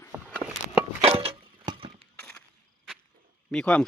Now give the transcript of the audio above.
มีความ